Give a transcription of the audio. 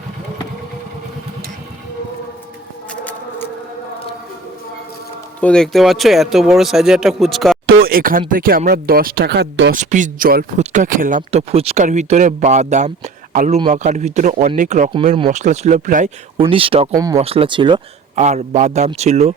তো দেখতে পাচ্ছ এত বড় সাইজের একটা ফুচকা। তো এখান থেকে আমরা 10 টাকা 10 পিস জল ফুচকা খেলাম। তো ফুচকার ভিতরে বাদাম, আলু মাখার ভিতরে অনেক রকমের মশলা ছিল, প্রায় 19 রকম মশলা ছিল, আর বাদাম ছিল।